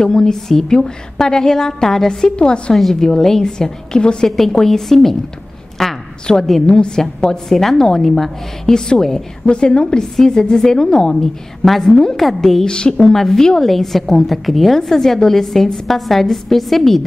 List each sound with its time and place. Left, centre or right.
0.0 s a woman's voice: centre
2.3 s a woman's voice: left
2.7 s a woman's voice: centre
4.5 s a woman's voice: centre
5.8 s a sound: centre
6.2 s a woman's voice: centre
7.4 s a woman's voice: centre
9.5 s a woman's voice: left; by 12.6 s centre
12.6 s a woman's voice: left
12.9 s a woman's voice: centre